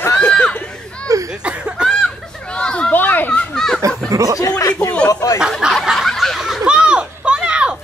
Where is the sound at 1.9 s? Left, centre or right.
Centre.